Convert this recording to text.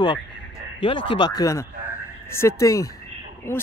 E olha que bacana, você tem um